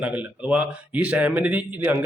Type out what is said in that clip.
ഉണ്ടാകില്ല. അഥവാ ഈ ക്ഷേമനിധിയിൽ.